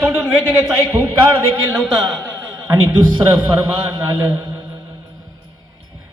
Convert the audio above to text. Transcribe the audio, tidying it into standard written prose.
तोंडून वेदनेचा एक हुंकार देखील नव्हता. आणि दुसरं फरमान आलं.